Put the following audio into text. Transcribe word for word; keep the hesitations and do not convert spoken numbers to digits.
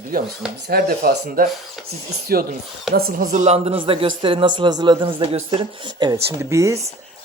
Biliyor musunuz? Biz her defasında siz istiyordunuz. Nasıl hazırlandığınızı da gösterin, nasıl hazırladığınızı da gösterin. Evet, şimdi biz